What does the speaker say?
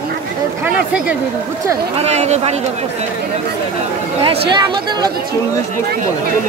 থানার সেক্রেটারি, বুঝছেন? আর বাড়ি ঘর করছে। হ্যাঁ, সে আমাদের লগে ছিল। 40 বস্তি বলে।